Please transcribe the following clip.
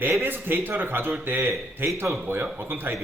Map에서 데이터를 가져올 때 데이터는 뭐예요? 어떤 타입이에요?